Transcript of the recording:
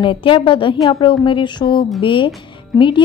અને ત્યારબાદ અહીં આપણે ઉમેરીશું 2 મીડિયમ.